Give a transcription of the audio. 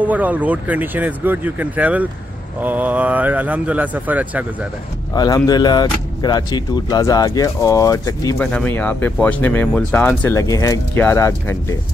Overall road condition is good, you can travel और अल्हम्दुलिल्लाह सफ़र अच्छा गुजरा है। अल्हम्दुलिल्लाह कराची टोल प्लाज़ा आ गया और तकरीबन हमें यहाँ पे पहुँचने में मुल्तान से लगे हैं 11 घंटे।